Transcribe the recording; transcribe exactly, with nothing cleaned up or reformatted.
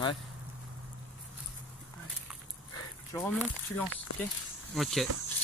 Ouais. Je remonte, tu lances, ok? Ok.